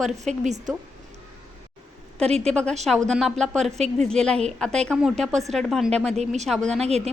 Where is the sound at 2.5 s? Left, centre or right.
Centre.